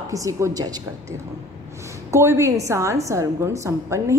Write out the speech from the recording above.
किसी को जज करते हो। कोई भी इंसान सर्वगुण संपन्न नहीं।